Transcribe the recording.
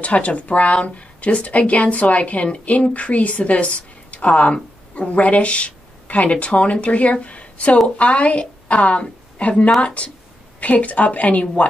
Touch of brown, just again so I can increase this reddish kind of tone in through here. So I have not picked up any white.